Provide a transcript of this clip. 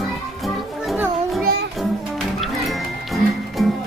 ขนมเลย